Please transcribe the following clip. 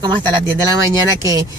Como hasta las 10 de la mañana que